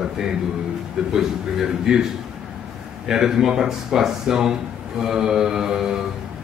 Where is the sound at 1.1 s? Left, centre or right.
Centre.